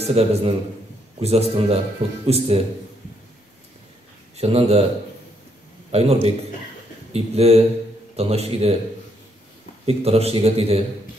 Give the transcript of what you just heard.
Дә безнең күз астында үсте. Чыннан да, Айнур бик ипле, тыныч иде, бик тырыш егет иде.